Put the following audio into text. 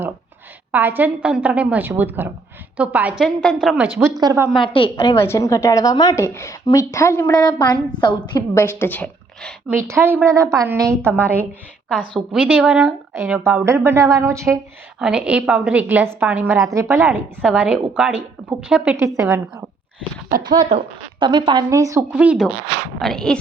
કરો. પાચન તંત્રને મજબૂત કરો. તો પાચન તંત્ર મજબૂત કરવા માટે અને વજન ઘટાડવા માટે મીઠા લીમડાના પાન સૌથી બેસ્ટ છે. મીઠા લીમડાના પાનને તમારે કાં સૂકવી દેવાના, એનો પાવડર બનાવવાનો છે અને એ પાવડર એક ગ્લાસ પાણીમાં રાત્રે પલાળી સવારે ઉકાળી ભૂખ્યા પેટે સેવન કરો, અથવા તો તમે પાનને સૂકવી દો અને એ.